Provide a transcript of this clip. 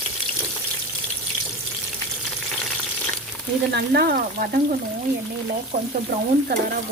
இது நல்லா வதங்கணும் எண்ணெயில், கொஞ்சம் ப்ரௌன் கலராக.